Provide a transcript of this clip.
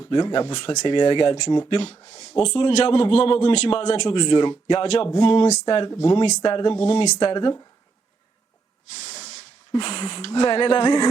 Mutluyum. Ya bu seviyelere geldim için mutluyum. O sorunun cevabını bulamadığım için bazen çok üzülüyorum. Ya acaba bunu mu isterdim, bunu mu isterdim, bunu mu isterdim? Böyle de.